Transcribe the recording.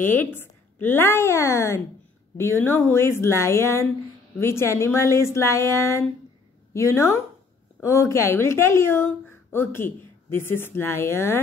It's lion. Do you know who is lion? Which animal is lion? You know? Okay, I will tell you. Okay, this is lion.